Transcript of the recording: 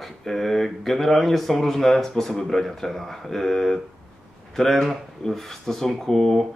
Generalnie są różne sposoby brania trena. Tren w stosunku